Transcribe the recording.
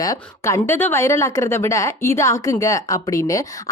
கண்டதை வைரல் ஆக்குறத விட இதை ஆக்குங்க அப்படின்னு.